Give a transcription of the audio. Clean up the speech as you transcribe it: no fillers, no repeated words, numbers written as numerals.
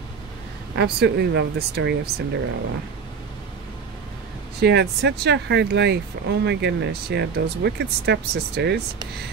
Absolutely love the story of Cinderella. She had such a hard life. Oh my goodness. She had those wicked stepsisters.